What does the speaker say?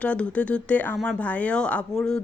ধুতে ধুতে আমার ভাইয়াও আপুর।